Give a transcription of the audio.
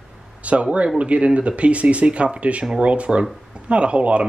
So we're able to get into the PCC competition world for not a whole lot of